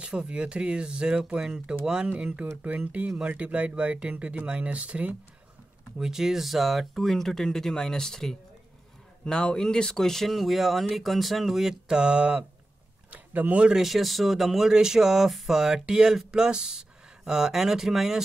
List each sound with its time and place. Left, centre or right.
0.0 s speech: centre
5.9 s speech: centre
11.9 s speech: centre
13.1 s a sound: right
13.7 s speech: centre